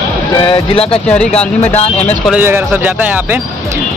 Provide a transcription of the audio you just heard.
जिला कचहरी, गांधी मैदान, MS college वगैरह सब जाता है यहाँ पे।